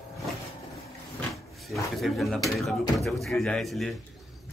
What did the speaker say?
Safe से safe चलना पड़ेगा, कभी ऊपर से कुछ गिर जाए इसलिए।